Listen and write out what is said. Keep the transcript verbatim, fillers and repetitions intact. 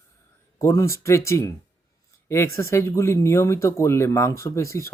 করুন স্ট্রেচিং। এই এক্সারসাইজগুলি নিয়মিত করলে মাংসপেশি।